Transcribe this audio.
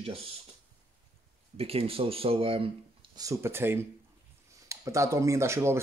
Just became so super tame. But that don't mean that she'll always